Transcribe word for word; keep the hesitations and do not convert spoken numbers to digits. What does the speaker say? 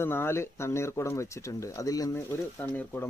നാല് തണ്ണീർക്കുടം വെച്ചിട്ടുണ്ട്. അതിൽ നിന്ന് ഒരു തണ്ണീർക്കുടം.